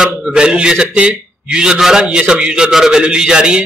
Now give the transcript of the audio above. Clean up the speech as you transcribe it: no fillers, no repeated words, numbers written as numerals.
Value ले सकते हैं यूजर द्वारा, ये सब यूजर द्वारा वैल्यू ली जा रही है।